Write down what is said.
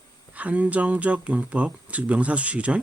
한정적 용법, 즉 명사수식이죠.